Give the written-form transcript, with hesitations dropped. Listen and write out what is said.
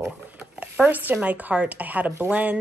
At first in my cart, I had a blend.